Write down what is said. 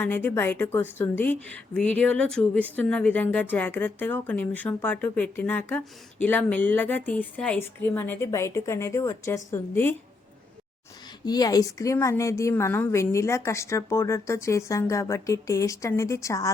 అనేది బయటకు వస్తుంది. వీడియోలో చూపిస్తున్న విధంగా జాగ్రత్తగా ఒక నిమిషం పాటు పెట్టినాక ఇలా మెల్లగా తీస్తే ఐస్ క్రీమ్ అనేది బయటకు అనేది వచ్చేస్తుంది. ఈ ఐస్ క్రీమ్ అనేది మనం వెన్నీలా కస్టర్డ్ పౌడర్తో చేసాం కాబట్టి టేస్ట్ అనేది చాలా.